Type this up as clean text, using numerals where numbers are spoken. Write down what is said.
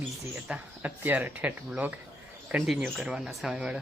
Busy હતા. અત્યારે ઠેઠ બ્લોગ કન્ટિન્યુ કરવાના સમય મળ્યો.